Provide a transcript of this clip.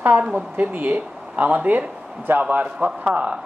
মধ্যে দিয়ে আমাদের যাওয়ার কথা।